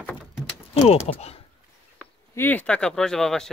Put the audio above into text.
O, popa. I taka prośba właśnie.